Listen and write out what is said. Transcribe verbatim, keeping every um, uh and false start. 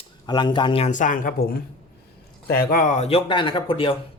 อลังการงานสร้างครับผม แต่ก็ยกได้นะครับคนเดียว